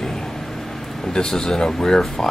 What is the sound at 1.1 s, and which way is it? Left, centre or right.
Speech, centre.